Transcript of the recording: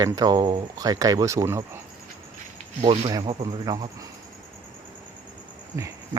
นเต่าไข่ไก่เบอร์ 0 ครับ บนไปแหมครับพ่อแม่พี่น้องครับ นี่